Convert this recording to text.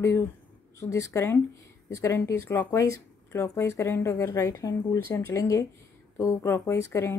So this current is clockwise. Clockwise current अगर right hand rule से हम चलेंगे तो क्लॉकवाइज करंट।